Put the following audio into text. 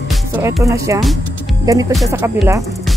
So, eto na siya. Ganito siya sa kabila.